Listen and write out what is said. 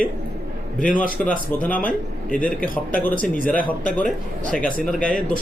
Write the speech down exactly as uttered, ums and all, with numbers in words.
Brain wash করে রাজপথে নামায়, এদেরকে হত্যা করেছে, নিজেরাই হত্যা করে শেখ হাসিনার গায়ে দোষ।